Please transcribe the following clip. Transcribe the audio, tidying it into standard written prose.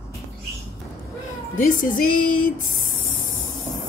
This is it.